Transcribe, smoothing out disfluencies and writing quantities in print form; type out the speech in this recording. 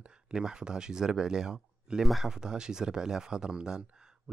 اللي ما حفظهاش يزرب عليها، اللي ما حفظهاش يزرب عليها في هذا رمضان.